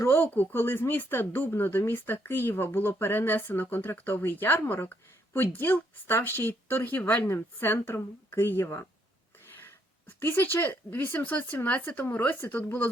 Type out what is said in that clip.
Року, коли з міста Дубно до міста Києва було перенесено контрактовий ярмарок, Поділ став ще й торгівельним центром Києва. В 1817 році тут було